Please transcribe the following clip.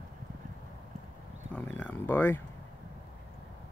Ami nem baj.